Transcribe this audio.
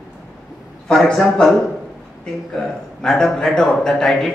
For example, I think Madam read out that I did.